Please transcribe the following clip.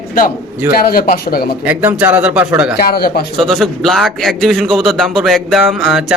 একদম 4500 টাকা মাত্র। একদম 4500 টাকা। 4500। তো দর্শক, ব্ল্যাক এক্সিবিশন কবুতর দাম পড়বে একদম।